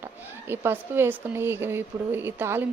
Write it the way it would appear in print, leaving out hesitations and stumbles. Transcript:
ఈ పసుపు వేసుకుని ఇప్పుడు ఈ తాలింపు.